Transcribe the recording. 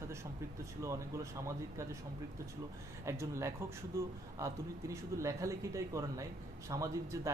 সাথে সম্পৃক্ত ছিল, অনেকগুলো সামাজিক কাজে সম্পৃক্ত ছিল। একজন লেখক শুধু তিনি শুধু লেখালেখিটাই করেন নাই, সামাজিক যে।